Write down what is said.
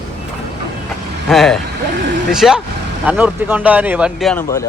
നിഷ അന്നെ ഉരുട്ടിക്കൊണ്ടാനേ വണ്ടിയാണ് പോലെ.